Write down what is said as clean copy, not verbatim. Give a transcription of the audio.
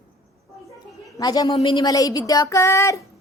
माझ्या मम्मीने मला ईबी कर.